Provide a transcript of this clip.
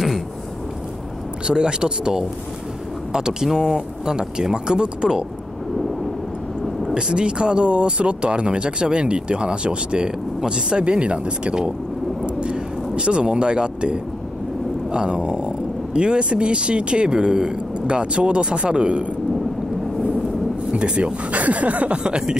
それが一つと、あと昨日、なんだっけ、MacBook Pro、SD カードスロットあるのめちゃくちゃ便利っていう話をして、まあ実際便利なんですけど、一つ問題があって、USB-C ケーブルがちょうど刺さるんですよ。